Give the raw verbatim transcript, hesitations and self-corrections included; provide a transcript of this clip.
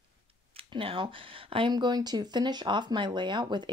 Now, I am going to finish off my layout with